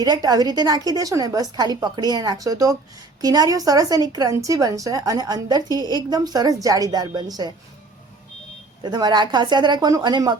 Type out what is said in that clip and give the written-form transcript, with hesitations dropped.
Direct આવી રીતે નાખી દેશો ને, બસ ખાલી પકડીને નાખશો તો કિનારીઓ સરસ એની ક્રન્ચી બનશે અને અંદરથી એકદમ સરસ જાળીદાર બનશે. તો તમારે આ ખાસ યાદ રાખવાનું. અને